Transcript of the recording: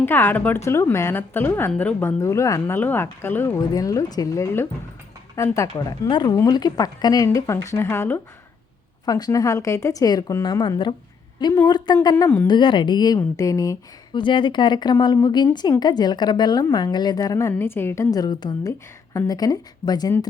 ఇంకా ఆడపడుచులు, మేనత్తలు, అందరూ బంధువులు, అన్నలు, అక్కలు, వదినలు, చెల్లెళ్ళు అంతా కూడా ఉన్న రూములకి పక్కనే అండి function hall. Function హాల్కి అయితే చేరుకున్నాము అందరం. పెళ్లి ముహూర్తం కన్నా ముందుగా రెడీ అయి ఉంటేనే పూజాది కార్యక్రమాలు ముగించి ఇంకా జీలకర్ర బెల్లం, మాంగళ్యధారణ అన్నీ చేయటం జరుగుతుంది. అందుకని భజంత్రి.